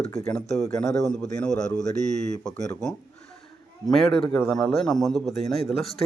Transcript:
இருக்குது. கிணறு வந்து பார்த்திங்கன்னா ஒரு 60 அடி பக்கம் இருக்கும். மேடு இருக்கிறதுனால நம்ம வந்து பார்த்திங்கன்னா இதில்.